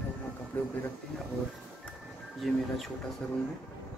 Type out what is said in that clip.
वहाँ कपड़े उपड़े रखते हैं। और ये मेरा छोटा सा रूम है।